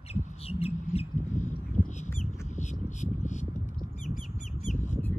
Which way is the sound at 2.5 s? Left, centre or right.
Left.